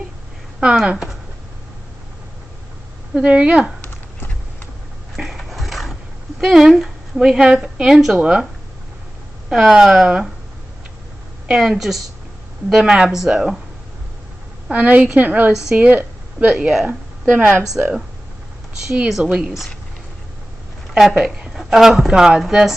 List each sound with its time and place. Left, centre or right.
0.8 s a woman's voice: centre
3.2 s a woman's voice: centre
5.1 s a sound: centre
6.4 s a woman's voice: centre
9.5 s a woman's voice: centre
11.4 s a woman's voice: centre
14.7 s a woman's voice: right
16.0 s a sound: right
17.3 s a woman's voice: right
17.7 s a woman's voice: centre
19.0 s a woman's voice: centre
20.9 s a woman's voice: centre